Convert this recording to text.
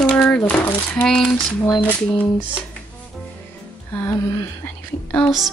Store, local Albert Heijn, some lima beans. Anything else?